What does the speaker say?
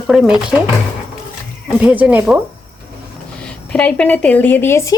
করে মেখে ভেজে নেব। ফ্রাই প্যানে তেল দিয়ে দিয়েছি।